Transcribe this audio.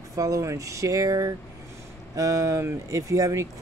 Follow, and share. If you have any